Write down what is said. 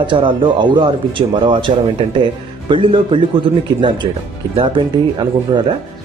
ఆచారాల్లో ఔరా అనిపించే మరో ఆచారం ఏంటంటే పెళ్లిలో పెళ్లి కూతుర్ని కిడ్నాప్ చేయడం. కిడ్నాప్ ఏంటి అనుకుంటున్నారా?